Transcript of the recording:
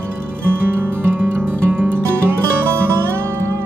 (no speech)